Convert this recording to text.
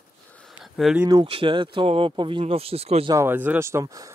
Linuxie, to powinno wszystko działać. Zresztą